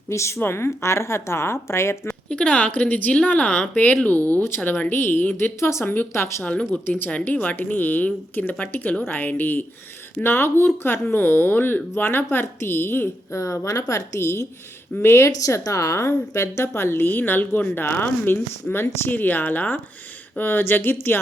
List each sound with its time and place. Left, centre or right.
0.1 s a woman's voice: left
2.3 s a woman's voice: centre
5.5 s a woman's voice: left
5.8 s a woman's voice: left
13.3 s a woman's voice: left
15.4 s a woman's voice: left